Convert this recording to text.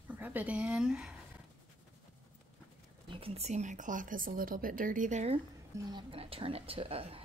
Rub it in. You can see my cloth is a little bit dirty there. And then I'm going to turn it to a